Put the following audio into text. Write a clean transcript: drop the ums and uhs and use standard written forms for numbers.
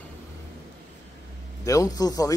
De un susodicho.